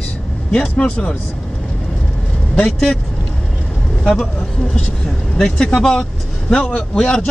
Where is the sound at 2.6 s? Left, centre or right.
Centre.